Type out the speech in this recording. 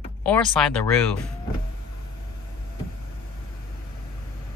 Or slide the roof.